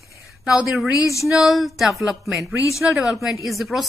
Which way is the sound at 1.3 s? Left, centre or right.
Centre.